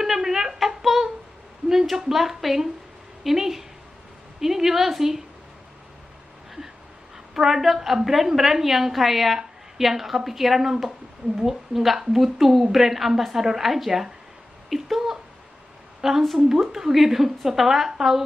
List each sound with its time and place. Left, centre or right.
0.0 s a sound: centre
1.7 s a woman's voice: centre
7.3 s a woman's voice: centre
16.0 s a woman's voice: centre
16.3 s a woman's voice: centre